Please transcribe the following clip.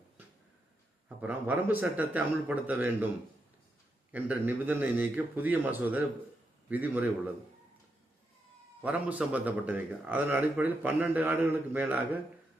அப்புறம் வரம்பு சட்டத்தை அமுல்படுத்த வேண்டும் என்ற நிபந்தனை நீக்க புதிய மசோதா விதிமுறை உள்ளது. வரம்பு சம்பந்தப்பட்ட நீக்க அதன் அடிப்படையில் 12 ஆண்டுகளுக்கு மேலாக.